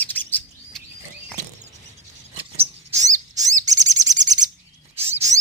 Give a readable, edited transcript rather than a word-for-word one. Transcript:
(no speech)